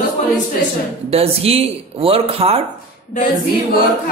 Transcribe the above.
Police station. Does he work hard? Does he work?